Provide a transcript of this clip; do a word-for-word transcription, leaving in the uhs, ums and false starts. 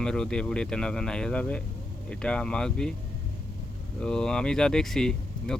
রোদে পুড়ে তেনা তেনা হয়ে যাবে, এটা মাস্ট বি। তো আমি যা দেখছি।